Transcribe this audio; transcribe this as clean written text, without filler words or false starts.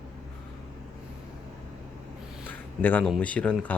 내가 너무 싫은.